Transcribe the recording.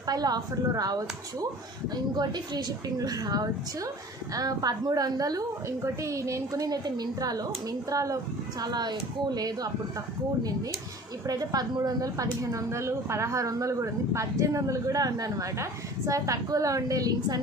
రూపాయల ఆఫర్లో రావచ్చు, ఇంకోటి ఫ్రీ షిప్పింగ్లో రావచ్చు. 1300. ఇంకోటి నేను కొనిందైతే మింత్రాలో చాలా ఎక్కువ లేదు, అప్పుడు తక్కువ ఉండింది. ఇప్పుడైతే 1300, 1500, 1600 కూడా ఉంది, 1800 కూడా ఉందన్నమాట. సో అది తక్కువలో ఉండే లింక్స్ అన్ని.